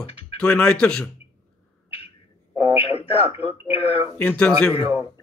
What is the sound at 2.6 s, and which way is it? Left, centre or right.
Speech, left.